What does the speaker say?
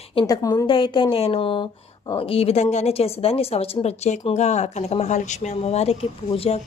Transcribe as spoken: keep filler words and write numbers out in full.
ఇంతకు ముందు అయితే నేను ఈ విధంగానే చేసేదాన్ని. ఈ సంవత్సరం ప్రత్యేకంగా కనక మహాలక్ష్మి అమ్మవారికి పూజ.